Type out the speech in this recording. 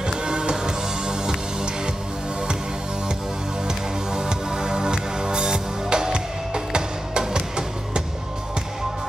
(no speech)